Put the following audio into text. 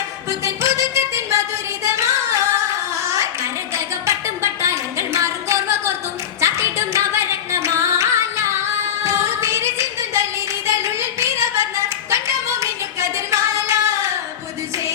പുത്തൻ പുതുക്കത്തിൻ മധുരിതമായി. മരതക പട്ടും പട്ടാലങ്ങൾ മാറും കോർവ കോർത്തും ചാത്തിടും നവരത്നമാല. പൂത്തിരി ചിന്തും തള്ളിരിതളുള്ളിൽ പിറവർണ്ണ കണ്ടമോ മിന്നും കതിർമാല. പുതുചേ.